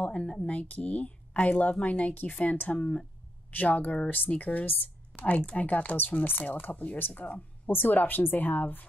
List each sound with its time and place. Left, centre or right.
0.0 s speech: left